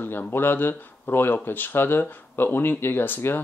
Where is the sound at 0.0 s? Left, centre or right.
Left.